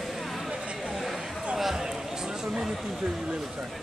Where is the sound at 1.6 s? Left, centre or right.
Centre.